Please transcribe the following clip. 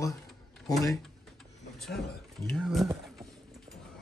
Honey. Nutella? Yeah, there.